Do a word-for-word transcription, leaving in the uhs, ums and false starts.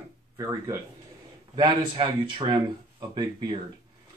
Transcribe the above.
Very good. That is how you trim a big beard.